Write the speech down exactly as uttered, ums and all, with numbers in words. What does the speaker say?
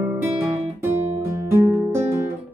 (no speech)